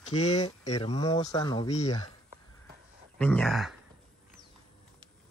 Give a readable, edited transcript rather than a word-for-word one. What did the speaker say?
Qué hermosa novilla. Niña.